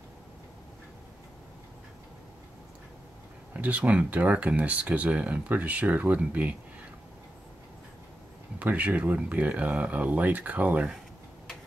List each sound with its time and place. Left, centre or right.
3.5 s speech: right
8.5 s speech: right